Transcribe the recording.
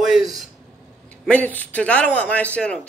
Always, I mean, because I don't want my son.